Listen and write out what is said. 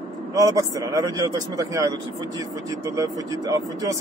No ale pak se teda narodil, tak jsme tak nějak začali fotit, fotit, tohle, fotit a fotilo se.